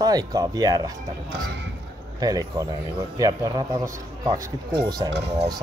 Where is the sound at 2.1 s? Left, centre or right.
Centre.